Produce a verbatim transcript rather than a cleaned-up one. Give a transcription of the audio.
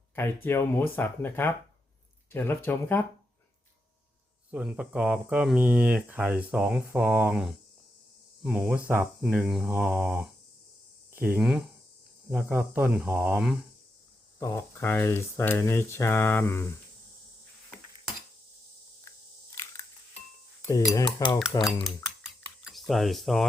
ไข่เจียวหมูสับนะครับ เชิญรับชมครับ ส่วนประกอบก็มีไข่สองฟอง หมูสับหนึ่งห่อ ขิง แล้วก็ต้นหอม ตอกไข่ใส่ในชาม ตีให้เข้ากัน ใส่ซอส